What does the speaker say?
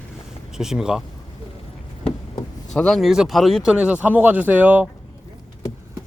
조심히 가. 사장님, 여기서 바로 유턴해서 3호 가주세요.